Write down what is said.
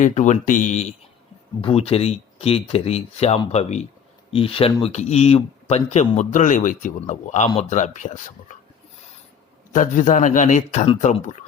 ఎటువంటి భూచరి, కేచరి, శాంభవి, ఈ షణ్ముఖి, ఈ పంచముద్రలు ఏవైతే ఉన్నావో ఆ ముద్రాభ్యాసములు, తద్విధానంగానే తంత్రంబులు.